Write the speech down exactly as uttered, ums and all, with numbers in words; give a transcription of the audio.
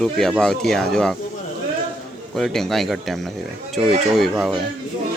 રૂપિયા ભાવ થયા. જો આ ક્વોલિટીમાં કાંઈ ઘટે એમ નથી ભાઈ. ચોવીસ ચોવીસ ભાવ છે.